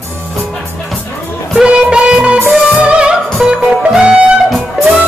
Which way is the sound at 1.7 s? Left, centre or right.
Centre.